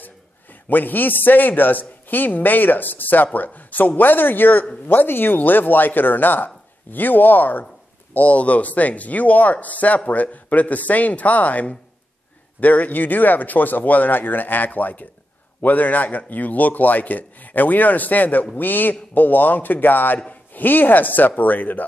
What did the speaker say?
When He saved us, He made us separate. So whether you live like it or not, you are all those things. You are separate, but at the same time, there you do have a choice of whether or not you're going to act like it, whether or not you look like it. And we understand that we belong to God. He has separated us.